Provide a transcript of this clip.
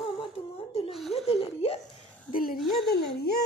আমার তোমার दुलरिया दुलरिया दुलरिया दुलरिया।